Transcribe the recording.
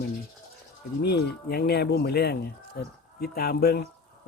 มื้อนี้ก็สิมีหยังแหน่บ่มื้อแลงเนี่ยก็ติดตามเบิ่ง